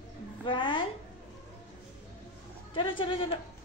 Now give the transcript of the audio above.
1, चलो चलो चलो।